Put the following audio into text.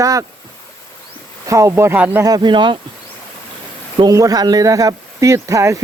จาก เข้าบ่ทันนะครับ พี่น้อง ลงบ่ทันเลยนะครับ ติดท้าย